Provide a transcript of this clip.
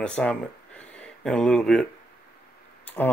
Assignment in a little bit.